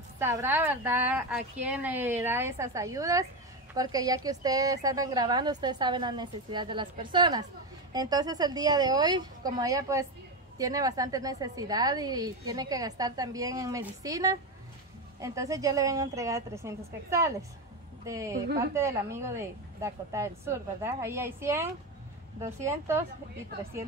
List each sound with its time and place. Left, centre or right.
0.2 s a woman's voice: centre